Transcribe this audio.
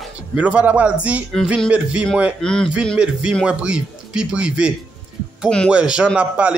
Milova ta pral di, m vin met vi mwen, m vin met vi mwen pi prive pou m wè jan n ap pale.